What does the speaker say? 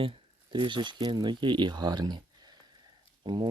Трішечки, але є і гарні. Тому.